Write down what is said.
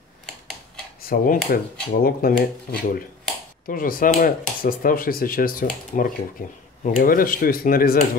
Соломкой волокнами вдоль. То же самое с оставшейся частью морковки. Говорят, что если нарезать